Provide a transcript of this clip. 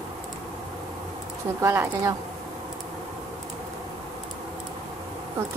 Truyền qua lại cho nhau. Ok.